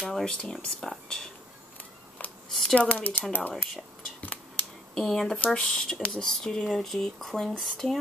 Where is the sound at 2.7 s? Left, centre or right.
Left.